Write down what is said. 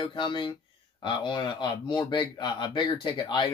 Coming on a bigger ticket item.